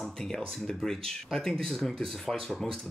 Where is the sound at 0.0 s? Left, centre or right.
Centre.